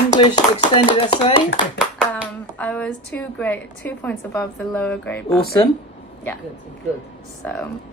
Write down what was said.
English extended essay. I was 2 points above the lower grade boundary. Awesome. Yeah. Good, good. So.